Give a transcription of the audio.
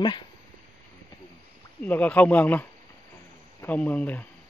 ไหม แล้วก็เข้าเมืองเนาะ เข้าเมืองเลย